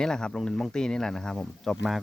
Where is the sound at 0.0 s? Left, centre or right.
Centre.